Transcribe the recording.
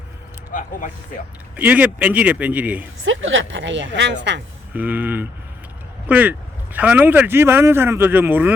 아, 그거 맛있어요. 이게 뺀질이에요, 뺀질이. 섞어가 팔아요, 항상. 그래, 사과 농사를 집하는 사람도 저 모르는.